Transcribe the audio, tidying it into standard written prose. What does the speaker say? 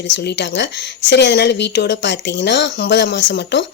சொல்லிட்டாங்க. சரி, அதனால் வீட்டோட பார்த்தீங்கன்னா 9ஆம் மாதம் மட்டும்.